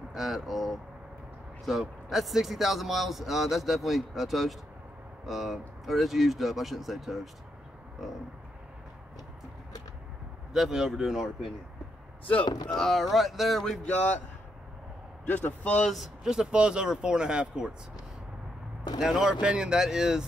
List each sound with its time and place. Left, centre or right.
0.1 s speech: centre
10.5 s speech: centre
12.3 s a man's voice: left
12.7 s speech: centre
13.1 s speech: centre
13.8 s a man's voice: left
15.2 s a man's voice: left
16.0 s speech: centre
18.9 s speech: centre